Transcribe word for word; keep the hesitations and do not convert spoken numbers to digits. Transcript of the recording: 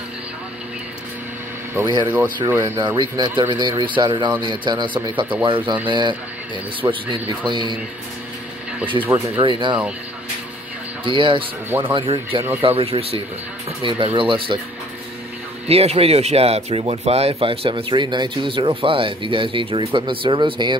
But we had to go through and uh, reconnect everything, resolder down the antenna. Somebody cut the wires on that, and the switches need to be cleaned. But she's working great now. D X one hundred general coverage receiver, made by Realistic. D X Radio Shop, three one five, five seven three, nine two zero five. You guys need your equipment service, ham.